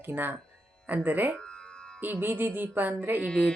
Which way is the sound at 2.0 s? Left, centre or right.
Right.